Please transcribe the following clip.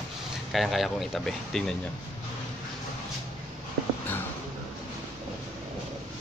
Kayang-kaya kong itabi. Tingnan nyo.